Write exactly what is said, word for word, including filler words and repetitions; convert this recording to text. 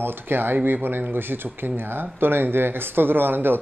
어떻게 IV 보내는 것이 좋겠냐, 또는 이제 엑스터 들어가는데.